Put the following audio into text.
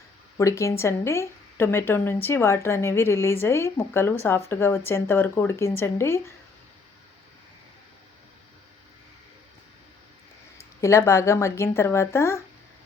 ఉడికించండి. Tomato నుంచి water అనేవి release అయ్యి ముక్కలు సాఫ్ట్గా వచ్చేంత వరకు ఉడికించండి. ఇలా బాగా మగ్గిన తర్వాత.